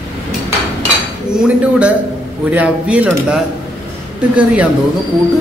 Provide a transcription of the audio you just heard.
ഊണിന്റെ കൂടെ ഒരു അവിയലുണ്ട്, കൂട്ടുകറിയാന്ന് തോന്നുന്നു.